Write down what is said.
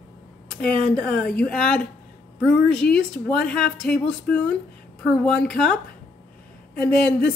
And you add brewer's yeast, 1/2 tablespoon per 1 cup. And then this